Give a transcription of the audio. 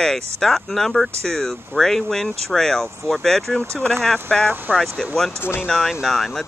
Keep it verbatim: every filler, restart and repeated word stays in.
Okay, stop number two, Greywind Trail, four bedroom, two and a half bath, priced at one twenty-nine nine. Let's